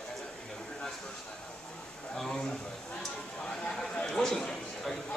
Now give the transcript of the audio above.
It wasn't.